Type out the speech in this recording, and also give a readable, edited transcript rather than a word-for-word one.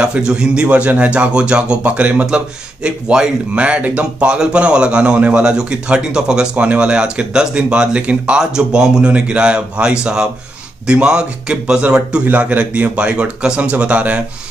या फिर जो हिंदी वर्जन है जागो जागो बकरे, मतलब एक वाइल्ड मैड एकदम पागलपना वाला गाना होने वाला जो कि 13 अगस्त को आने वाला है, आज के 10 दिन बाद। लेकिन आज जो बॉम्ब उन्होंने गिराया भाई साहब, दिमाग के बजरवट्टू हिला के रख दिए भाई गॉड, कसम से बता रहे हैं।